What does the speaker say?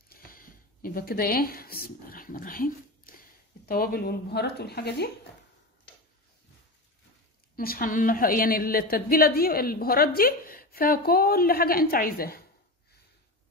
يبقى كده إيه، بسم الله الرحمن الرحيم. التوابل والبهارات والحاجة دي مش يعني التتبيله دي البهارات دي فيها كل حاجة انت عايزاها.